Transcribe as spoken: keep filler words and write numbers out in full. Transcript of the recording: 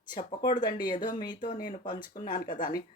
చెప్పకూడదండి, ఏదో మీతో నేను పంచుకున్నాను కదా అని.